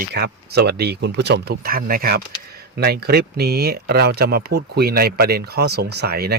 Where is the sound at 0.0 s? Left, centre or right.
Right.